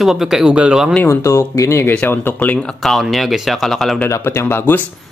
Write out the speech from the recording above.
Cuma pakai Google doang nih untuk gini ya guys ya, untuk link accountnya guys ya. Kalau kalian udah dapet yang bagus,